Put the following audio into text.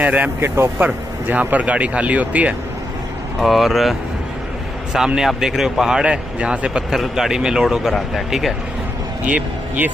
Ramp के top पर, जहाँ पर गाड़ी खाली होती है, और सामने आप देख रहे हो पहाड़ है जहाँ से पत्थर गाड़ी में लोड होकर आता है, ठीक है। ये।